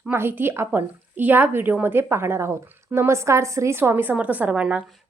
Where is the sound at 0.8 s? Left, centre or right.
Right.